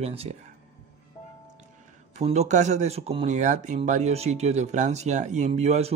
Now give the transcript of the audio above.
Venceas. Fundó casas de su comunidad en varios sitios de Francia y envió a su